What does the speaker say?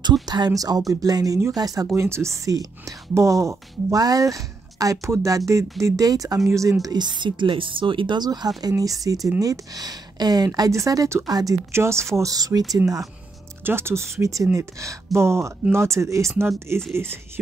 Two times I'll be blending. You guys are going to see. But while I put that, the date I'm using is seedless, so it doesn't have any seed in it, and I decided to add it just for sweetener, just to sweeten it, but not it's not it's.